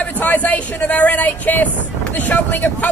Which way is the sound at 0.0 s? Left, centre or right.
Left.